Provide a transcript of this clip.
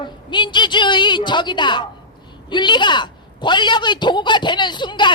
민주주의 적이다. 윤리가 권력의 도구가 되는 순간.